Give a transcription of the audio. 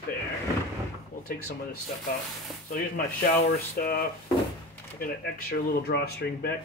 There. We'll take some of this stuff out. So here's my shower stuff. I got an extra little drawstring back.